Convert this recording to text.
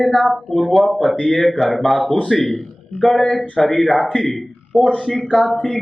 તેના પૂર્વ પતિએ ઘરમાં ઘૂસી ગળે છરી રાખી ઓશિકાથી.